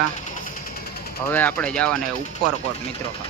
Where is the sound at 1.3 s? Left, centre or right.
Centre.